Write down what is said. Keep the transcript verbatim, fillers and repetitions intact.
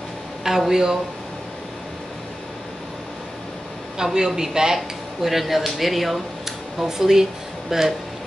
I will I will be back with another video, hopefully, but.